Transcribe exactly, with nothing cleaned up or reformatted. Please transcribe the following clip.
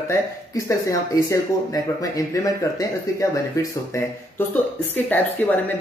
है, किस तरह से हम A C L को नेटवर्क में इंप्लीमेंट करते हैं, उसके क्या बेनिफिट्स होते हैं। दोस्तों इसके टाइप्स के बारे में।